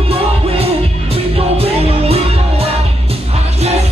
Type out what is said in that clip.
Go in, we go in and we go out. I just